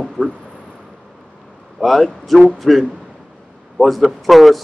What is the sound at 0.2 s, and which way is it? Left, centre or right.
Speech, right.